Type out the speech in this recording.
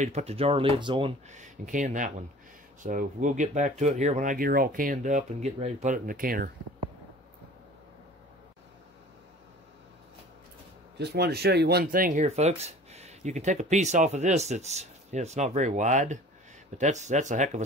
To put the jar lids on and can that one. So we'll get back to it here when I get her all canned up and get ready to put it in the canner. Just wanted to show you one thing here, folks. You can take a piece off of this that's, you know, it's not very wide, but that's a heck of a